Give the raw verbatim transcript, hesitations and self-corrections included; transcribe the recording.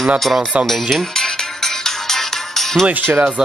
Natural Sound Engine. Nu excelează.